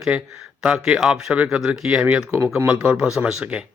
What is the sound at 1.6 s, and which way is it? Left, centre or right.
Speech, centre.